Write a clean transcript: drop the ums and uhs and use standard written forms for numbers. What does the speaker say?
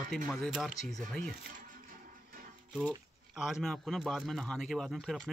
बहुत ही मज़ेदार चीज़ है भाई ये। तो आज मैं आपको ना बाद में नहाने के बाद में फिर अपने।